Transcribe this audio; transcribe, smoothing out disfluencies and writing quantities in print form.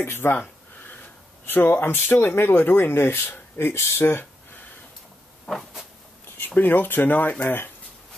Van. So I'm still in the middle of doing this. It's been utter nightmare.